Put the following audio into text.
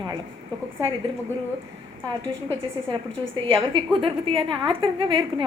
ఒక్కొక్కసారి ఇద్దరు ముగ్గురు ట్యూషన్కి వచ్చేసేటప్పుడు చూస్తే ఎవరికి ఎక్కువ దొరుకుతాయి అని ఆత్రంగా వేరుకునే.